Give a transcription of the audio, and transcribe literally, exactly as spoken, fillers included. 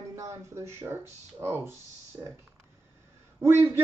ninety-nine for the Sharks. Oh, sick. We've got